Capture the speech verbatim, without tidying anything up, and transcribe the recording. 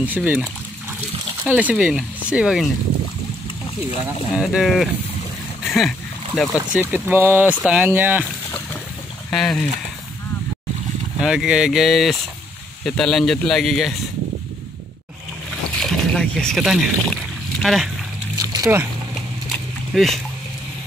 Sibina. Halo sibina, si baginya. Aduh. Dapat sipit bos tangannya. Aduh. Oke guys, kita lanjut lagi guys. Ada lagi guys katanya. Ada. Coba. Wih.